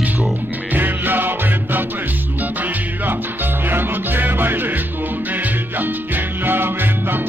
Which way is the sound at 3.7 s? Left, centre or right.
Right.